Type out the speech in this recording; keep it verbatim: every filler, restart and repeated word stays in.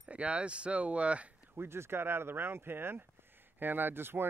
Hey guys, so uh, we just got out of the round pen, and I just wanted